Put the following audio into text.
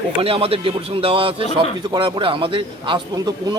ওখানে আমাদের ডেপুটেশন দেওয়া আছে। সব কিছু করার পরে আমাদের আজ পর্যন্ত কোনো